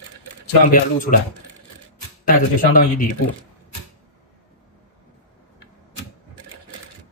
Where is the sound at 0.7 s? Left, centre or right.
Left.